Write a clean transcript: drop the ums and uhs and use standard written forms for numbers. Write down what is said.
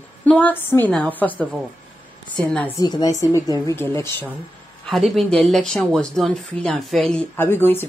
No, ask me now, first of all. Say na Zik, and I say make them rig election. Had it been the election was done freely and fairly, are we going to